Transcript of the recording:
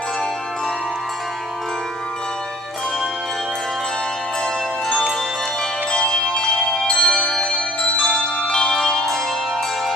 (no speech)